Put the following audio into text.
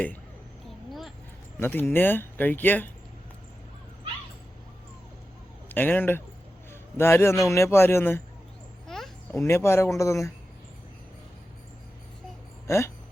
എന്നാ തിന്നുക, കഴിക്കുക. എങ്ങനെയുണ്ട്? ഇതാര് തന്നെ? ഉണ്ണിയപ്പം ആര് തന്നെ? ഉണ്ണിയപ്പം ആരാ കൊണ്ടു തന്നെ? ഏ?